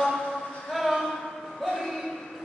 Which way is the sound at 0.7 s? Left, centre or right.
Centre.